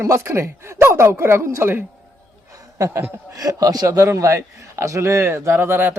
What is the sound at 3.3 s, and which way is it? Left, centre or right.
Speech, right.